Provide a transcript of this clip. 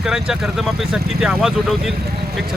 शेतकऱ्यांच्या कर्जमाफीसाठी ते आवाज उठवतील. एक.